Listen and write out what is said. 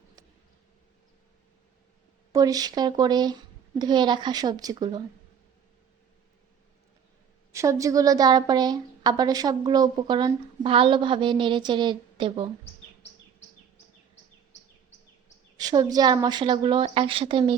পরিষ্কার করে ধুয়ে রাখা সবজিগুলো। সবজিগুলো দেওয়ার পরে আবারও সবগুলো উপকরণ ভালোভাবে নেড়ে চেড়ে দেব। সবজি আর মশলাগুলো একসাথে।